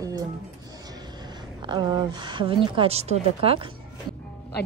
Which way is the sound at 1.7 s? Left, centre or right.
Centre.